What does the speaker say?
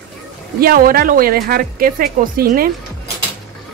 Y ahora lo voy a dejar que se cocine.